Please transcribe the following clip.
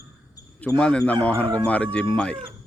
ചുമ്മാ നിന്ന മോഹൻകുമാർ ജിമ്മായി.